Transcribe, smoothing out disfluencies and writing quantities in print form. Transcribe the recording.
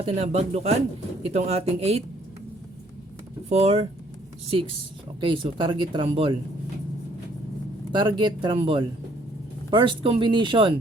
Natin na bagdukan itong ating 8, 4, 6. Okay, so target rumble. Target rumble. First combination.